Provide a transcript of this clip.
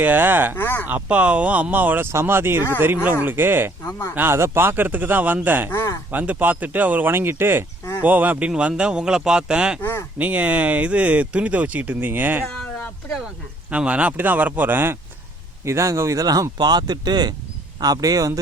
அப்பாவும் அம்மாவோட சமாதி இருக்கு தெரியுங்களா உங்களுக்கு? ஆமா. நான் அதை பார்க்கறதுக்கு தான் வந்தேன். வந்து பார்த்துட்டு அவர் வணங்கிட்டு போவேன் அப்படின்னு வந்தேன். உங்களை பார்த்தேன். நீங்கள் இது துணி துவைச்சிக்கிட்டு இருந்தீங்க. அப்படியே வாங்க. ஆமாம், நான் அப்படி தான் வரப்போகிறேன். இதான் இங்கே இதெல்லாம் பார்த்துட்டு அப்படியே வந்து.